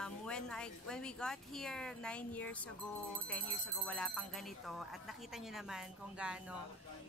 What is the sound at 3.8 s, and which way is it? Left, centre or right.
Speech, centre.